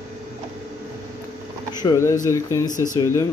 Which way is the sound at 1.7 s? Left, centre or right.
Centre.